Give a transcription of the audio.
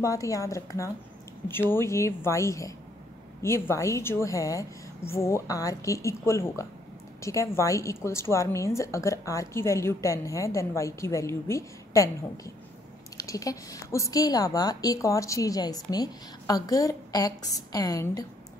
बात याद रखना, जो ये y है, ये y जो है वो r के इक्वल होगा, ठीक है। Y equals to r means अगर r की वैल्यू 10 है then y की वैल्यू भी 10 होगी, ठीक है। उसके अलावा एक और चीज़ है इसमें, अगर x and